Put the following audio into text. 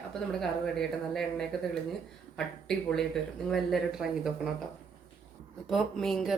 അപ്പോൾ നമ്മുടെ കറി റെഡിയായിട്ട് നല്ല എണ്ണയൊക്കെ തെളിഞ്ഞ് അടിപൊളിയായിട്ട് വരും. നിങ്ങളെല്ലാവരും ട്രൈ ചെയ്ത് നോക്കണം കേട്ടോ. അപ്പോൾ മീൻ കറി.